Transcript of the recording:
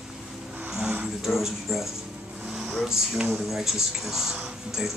All you that doors of breath, seal with a righteous kiss, and take.